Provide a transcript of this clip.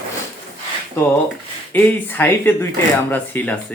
তো এই সাইডে দুইটা আমরা সিল আছে।